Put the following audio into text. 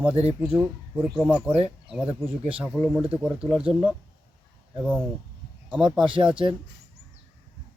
আমাদের এই পুজো পরিক্রমা করে আমাদের পুজোকে সাফল্যমণ্ডিত করে তোলার জন্য। এবং আমার পাশে আছেন।